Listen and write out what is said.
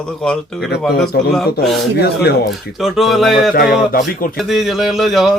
এটা তো তদন্ত তো অবভিয়াসলি হওয়া উচিত। ছোটবেলায় আমরা চাই, আমরা দাবি করছি। দিয়ে চলে গেলো যখন।